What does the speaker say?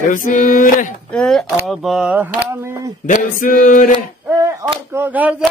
देउसुरे। ए अब हामी देउसुरे। ए अर्को घर।